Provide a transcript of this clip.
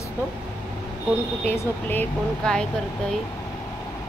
असतो, कोण कुठे झोपले, कोण काय करतंय.